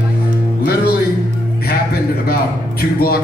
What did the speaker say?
Literally happened about 2 blocks.